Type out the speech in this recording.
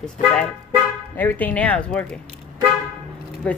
It's the battery. Everything now is working. But